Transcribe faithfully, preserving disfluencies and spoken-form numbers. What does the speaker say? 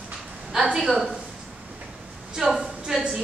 那这个这这几。